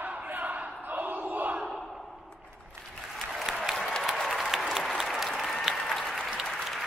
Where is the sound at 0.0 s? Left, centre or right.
Right.